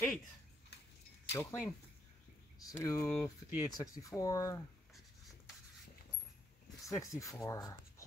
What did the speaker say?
8. Still clean. So 58, 64, 64.